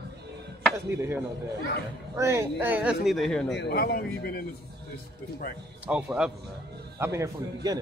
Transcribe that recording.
That's neither here nor there, man. That's neither here nor there. How long have you been in this practice? Oh, forever, man. I've been here from the beginning.